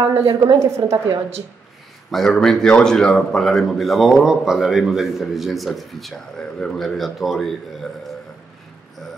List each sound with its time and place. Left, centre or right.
0.1 s a woman's voice: right
2.0 s a man's voice: centre